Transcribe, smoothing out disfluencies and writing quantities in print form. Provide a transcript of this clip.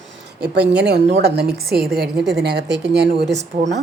ഇപ്പം ഇങ്ങനെ ഒന്നുകൂടെ ഒന്ന് മിക്സ് ചെയ്ത് കഴിഞ്ഞിട്ട് ഇതിനകത്തേക്ക് ഞാൻ 1 സ്പൂണ്.